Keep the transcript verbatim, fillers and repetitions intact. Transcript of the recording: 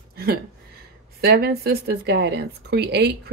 Seven Sisters guidance. Create.